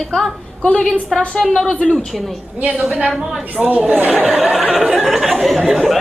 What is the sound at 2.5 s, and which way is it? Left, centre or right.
Speech, right.